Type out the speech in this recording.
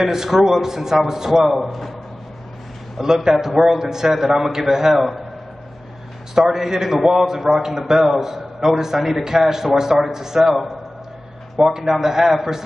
Been a screw up since I was 12. I looked at the world and said that I'ma give it hell. Started hitting the walls and rocking the bells. Noticed I needed cash, so I started to sell. Walking down the Ave, first